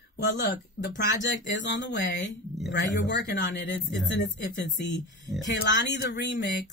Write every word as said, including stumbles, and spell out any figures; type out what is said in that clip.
Well, look, the project is on the way, right? You're Yes, I know. working on it. It's it's Yeah. in its infancy. Yeah. Kehlani the Remix.